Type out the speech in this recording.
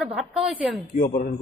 ভাত খাওয়াইছি আমি। কি অপারেশন?